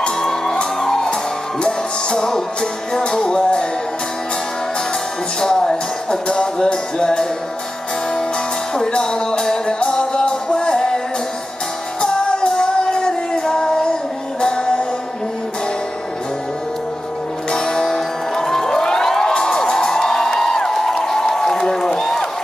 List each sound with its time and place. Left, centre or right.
0.2 s music: centre
5.4 s music: centre
8.7 s music: centre
12.0 s music: centre
17.5 s music: centre